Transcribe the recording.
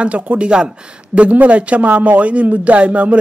Ku dhigaan degmada Jamaame oo in muddo ay maamul.